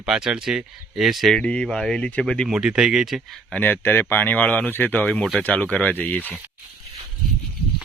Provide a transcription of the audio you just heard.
પાછળ છે એ શેરડી વાવેલી છે, બધી મોટી થઈ ગઈ છે અને અત્યારે પાણી વાળવાનું છે, તો હવે મોટર ચાલુ કરવા જઈએ છીએ.